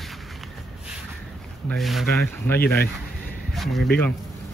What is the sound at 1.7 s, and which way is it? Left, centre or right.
Speech, centre.